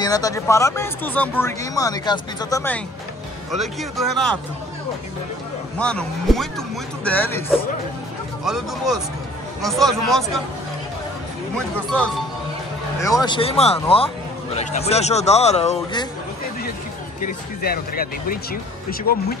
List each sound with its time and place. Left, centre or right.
0.0 s speech: centre
5.8 s speech: centre
13.0 s speech: centre
17.2 s speech: left